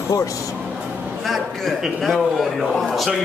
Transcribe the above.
Horse. Not good. Not good. No. So you